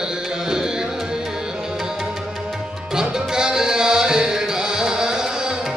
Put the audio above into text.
پربھ کر آئیڑا۔